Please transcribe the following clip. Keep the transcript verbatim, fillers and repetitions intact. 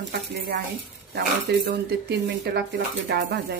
टाकलेली आहे, त्यामुळे तरी दोन ते तीन मिनटं लागतील आपली डाळ भाजायला.